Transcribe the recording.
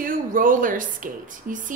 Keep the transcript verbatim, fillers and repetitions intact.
Roller skate. You see